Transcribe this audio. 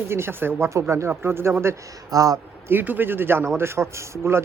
জিনিস আছে ওয়াটফো ব্র্যান্ডের। আপনারা যদি আমাদের ইউটিউবে যদি যান, আমাদের শর্টসগুলো।